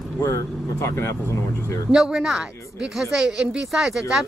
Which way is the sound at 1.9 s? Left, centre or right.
Centre.